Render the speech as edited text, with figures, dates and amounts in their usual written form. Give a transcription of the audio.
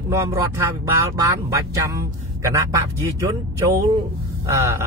នាំរដ្ឋាភិបាលបាន មិនបាច់ចាំគណៈបកប្រជាជនចូល។